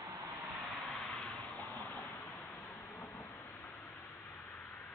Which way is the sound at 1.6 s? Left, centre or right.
Left.